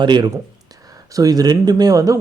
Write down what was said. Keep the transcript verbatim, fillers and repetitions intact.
மாதிரி இருக்கும். ஸோ இது ரெண்டுமே வந்து.